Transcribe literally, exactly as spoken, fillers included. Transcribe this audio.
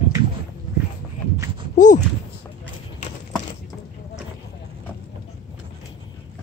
Woo!